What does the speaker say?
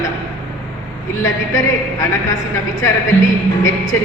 ಇಲ್ಲದಿದ್ದರೆ ಹಣಕಾಸಿನ ವಿಚಾರದಲ್ಲಿ ಎಚ್ಚರಿಕೆ.